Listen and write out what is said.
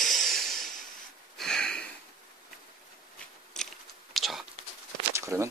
자, 그러면.